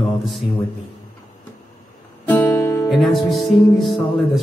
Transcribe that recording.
All to sing with me. And as we sing this song, let us